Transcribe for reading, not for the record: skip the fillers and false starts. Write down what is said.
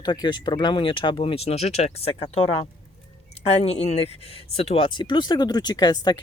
To jakiegoś problemu, nie trzeba było mieć nożyczek, sekatora, ani innych sytuacji. Plus tego drucika jest taki,